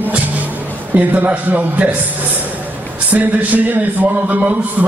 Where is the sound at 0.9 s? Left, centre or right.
Right.